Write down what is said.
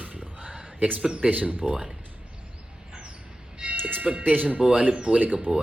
Expectation పోవాలి, expectation పోవాలి, పోలిక పోవాలి.